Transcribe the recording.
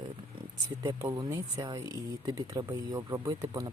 цвіте полуниця, і тобі треба її обробити, бо,